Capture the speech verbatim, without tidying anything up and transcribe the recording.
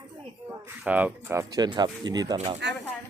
ครับครับเชิญครับยินดีต้อนรับ